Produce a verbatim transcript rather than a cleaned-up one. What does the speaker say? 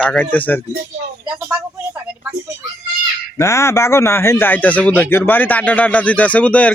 তাকাইতেছে আর কি। না বাগো না, হেন যাইতেছে বোধ হয়, কেউ বাড়িতে আড্ডা টাড্ডা দিতেছে বোধ হয়।